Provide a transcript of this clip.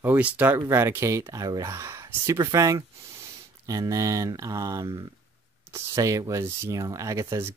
Always start with Raticate. I would Super Fang, and then say it was, you know, Agatha's.